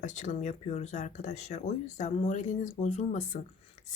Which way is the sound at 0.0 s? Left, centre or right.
Left.